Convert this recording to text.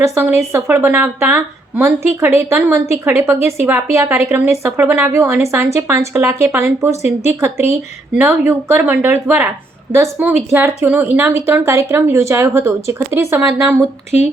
પ્રસંગને સફળ બનાવતા મનથી ખડે તન મનથી ખડે પગે સેવા આપી આ કાર્યક્રમને સફળ બનાવ્યો. અને સાંજે 5 કલાકે પાલનપુર સિંધી ખત્રી નવયુવકર મંડળ દ્વારા 10મો વિદ્યાર્થીઓનો ઇનામ વિતરણ કાર્યક્રમ યોજાયો હતો, જે ખત્રી સમાજના મુખી.